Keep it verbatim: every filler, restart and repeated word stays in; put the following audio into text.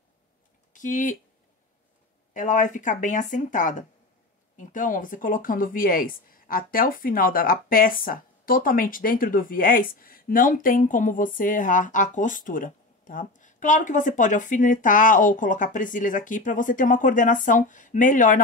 Que ela vai ficar bem assentada. Então, ó, você colocando o viés até o final da a peça totalmente dentro do viés, não tem como você errar a costura, tá? Claro que você pode alfinetar ou colocar presilhas aqui pra você ter uma coordenação melhor na